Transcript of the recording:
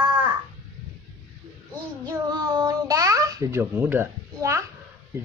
Hijau muda. Hijau muda. Ya.